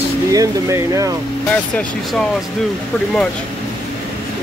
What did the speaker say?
This is the end of May now. Last test you saw us do, pretty much.